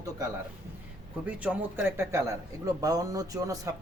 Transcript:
Colour, খুবই চমৎকার একটা কালার। এগুলো 52, 54, 56।